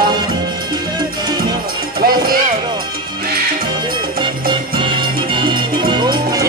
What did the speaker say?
Voy a decir.